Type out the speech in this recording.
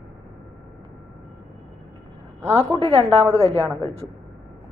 ആ കുട്ടി രണ്ടാമത് കല്യാണം കഴിച്ചു.